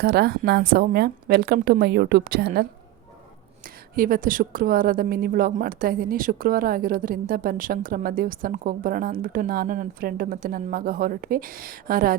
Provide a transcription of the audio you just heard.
ನಮಸ್ಕಾರ, ನಾನು ಸೌಮ್ಯ. Welcome to my YouTube channel. ಇವತ್ತು ಶುಕ್ರವಾರದ ಮಿನಿ ವ್ಲಾಗ್ ಮಾಡ್ತಾಯಿದ್ದೀನಿ. ಶುಕ್ರವಾರ ಆಗಿರೋದ್ರಿಂದ ಬನಶಂಕರಮ್ಮ ದೇವಸ್ಥಾನಕ್ಕೆ ಹೋಗಿ ಬರೋಣ ಅಂದ್ಬಿಟ್ಟು ನಾನು, ನನ್ನ ಫ್ರೆಂಡು ಮತ್ತು ನನ್ನ ಮಗ ಹೊರಟ್ವಿ.